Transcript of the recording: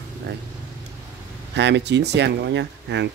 Đây. 29 cm các bác nhá. Hàng.